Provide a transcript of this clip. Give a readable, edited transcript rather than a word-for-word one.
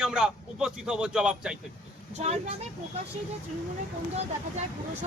আমরা উপস্থিত হব জবাব চাইতে। ঝাড়গ্রামে প্রকাশ্যে যে তৃণমূলের কোন্দল দেখা যায় পুরসভা।